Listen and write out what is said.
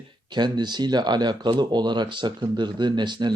kendisiyle alakalı olarak sakındırdığı nesneler.